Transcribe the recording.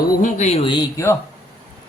એવું શું કર્યું એ કયો?